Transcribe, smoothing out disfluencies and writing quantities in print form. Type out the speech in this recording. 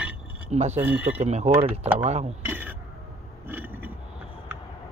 Va a ser mucho que mejor el trabajo.